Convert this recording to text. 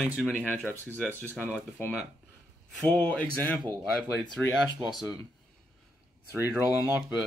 Too many hand traps because that's just kind of like the format. For example, I played 3 Ash Blossom, 3 Droll and Lockbird.